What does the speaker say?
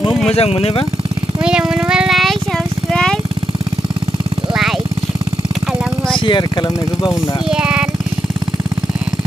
मोजां मोनोबा? मोजां मोनोबा like, subscribe, like खालामहर। Share खालामनायखौ बावना। शेयार।